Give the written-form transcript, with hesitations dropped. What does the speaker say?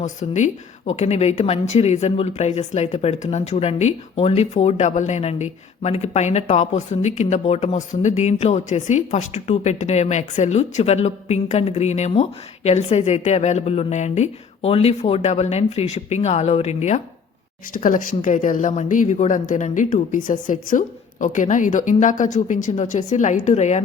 వస్తుంది. ఓకే, ఇవైతే మంచి రీజనబుల్ ప్రైజెస్లో అయితే పెడుతున్నాను చూడండి. ఓన్లీ 499 అండి. మనకి పైన టాప్ వస్తుంది, కింద బోటం వస్తుంది. దీంట్లో వచ్చేసి ఫస్ట్ టూ పెట్టినవేమో ఎక్సెల్, చివర్లో pink and green ఏమో ఎల్ సైజ్ అయితే అవైలబుల్ ఉన్నాయండి. Only 499, free shipping all over India. Next కలెక్షన్కి అయితే వెళ్దామండి. ఇవి కూడా అంతేనండి, two pieces sets. ఓకేనా? ఇదో ఇందాక చూపించింది వచ్చేసి లైట్ రయాన్.